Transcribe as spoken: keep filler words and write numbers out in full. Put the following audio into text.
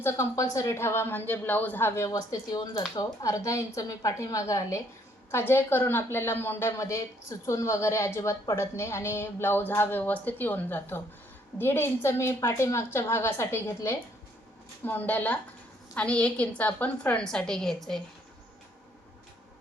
Compulsory ठेवा, म्हणजे blouse हा व्यवस्थित येऊन जातो. अर्धा इंच मी पाठीमागं आले का, जे करून आपल्याला मोंड्यामध्ये चुचून वगैरे अजिबात पडत नाही आणि ब्लाऊज हा व्यवस्थित येऊन जातो. दीड इंच मी पाठीमागच्या भागासाठी घेतले मोंड्याला आणि एक इंच आपण फ्रंटसाठी घ्यायचे.